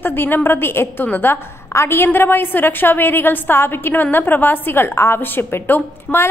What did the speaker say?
ദിനംപ്രതി എത്തുന്നത്. അടിയന്തരമായി സുരക്ഷാ വേലികൾ സ്ഥാപിക്കണമെന്ന് പ്രവാസികൾ ആവശ്യപ്പെട്ടു.